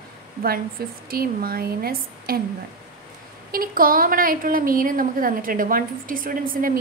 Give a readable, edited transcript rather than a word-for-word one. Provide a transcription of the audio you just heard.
150 minus N1. ഇനി common ആയിട്ടുള്ള മീൻ നമുക്ക് തന്നിട്ടുണ്ട്. 150 സ്റ്റുഡൻസിന്റെ.